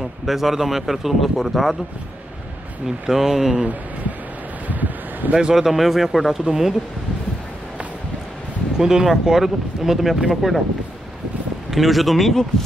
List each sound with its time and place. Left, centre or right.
0.3 s speech: centre
3.1 s speech: centre
4.6 s wind: right
5.3 s speech: centre
8.7 s speech: centre
11.7 s speech: centre